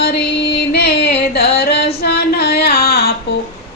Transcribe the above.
કરીને દર્શન આપો.